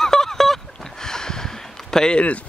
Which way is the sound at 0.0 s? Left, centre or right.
Centre.